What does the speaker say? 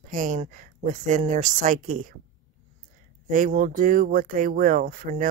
pain within their psyche. They will do what they will, for no